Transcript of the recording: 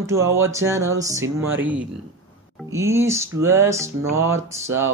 To our channel Cinema Reel. East, West, North, South.